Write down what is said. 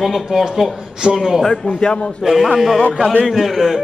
Secondo posto sono... Noi puntiamo su Armando Roccadin. Walter.